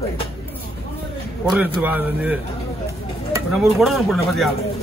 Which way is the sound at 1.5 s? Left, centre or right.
Centre.